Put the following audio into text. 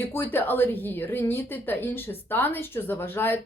Лікуйте алергії, риніти та інші стани, що заважають.